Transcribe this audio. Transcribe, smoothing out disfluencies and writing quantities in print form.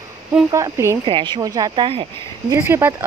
उनका plane crash हो जाता है, जिसके बाद।